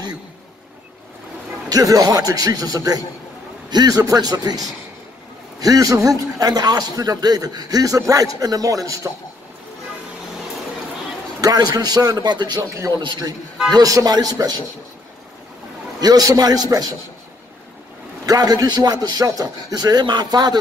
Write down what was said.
You. Give your heart to Jesus today. He's the Prince of Peace. He's the root and the offspring of David. He's the bright and the morning star. God is concerned about the junkie on the street. You're somebody special. You're somebody special. God can get you out the shelter. He said, in my Father's